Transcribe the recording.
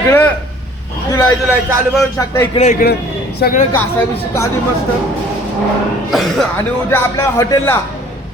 इकडं जुलै जुलै चालू बघू शकता. इकडे इकडे सगळं घासाबिशी चालू मस्त. आणि उद्या आपल्या हॉटेलला.